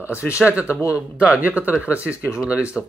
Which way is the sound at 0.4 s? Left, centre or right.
Right.